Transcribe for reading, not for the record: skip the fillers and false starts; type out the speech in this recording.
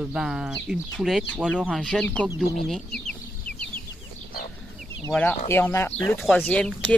Une poulette ou alors un jeune coq dominé. Voilà, et on a le troisième qui est